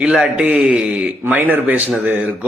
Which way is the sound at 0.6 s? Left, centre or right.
Centre.